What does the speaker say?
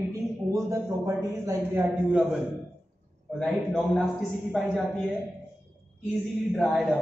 Meeting all the properties like they are durable, right, long elasticity पाई जाती है, easily dried.